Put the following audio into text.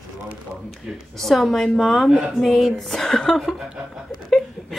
So my mom made some.